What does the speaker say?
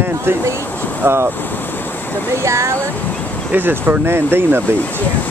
Beach, the Island. This is Fernandina Beach. Yeah.